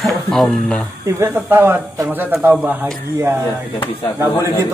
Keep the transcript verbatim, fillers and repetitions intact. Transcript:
Allah. Ibunya tertawa, termasuk tertawa bahagia. Iya, sudah bisa. Nggak boleh gitu.